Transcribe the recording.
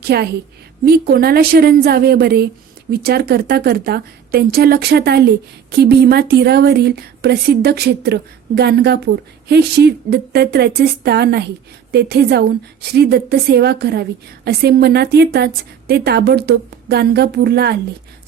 आहे. मी कोणाला शरण जावे बरे? विचार करता करता त्यांच्या लक्षात आले की भीमा तीरावरील प्रसिद्ध क्षेत्र गाणगापूर हे श्री दत्तात्रयाचे स्थान आहे. तेथे जाऊन श्री दत्त सेवा करावी असे मनात येताच ते ताबडतोब गाणगापूरला आले.